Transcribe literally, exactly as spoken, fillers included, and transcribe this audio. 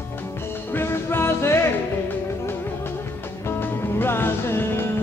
Rivers rising, rising.